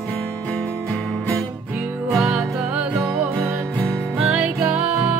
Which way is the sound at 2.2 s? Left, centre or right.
Centre.